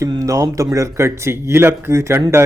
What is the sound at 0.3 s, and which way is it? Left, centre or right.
A man's voice, right.